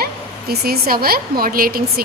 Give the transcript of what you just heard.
This is our modulating signal.